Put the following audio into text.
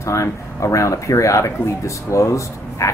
Time around a periodically disclosed.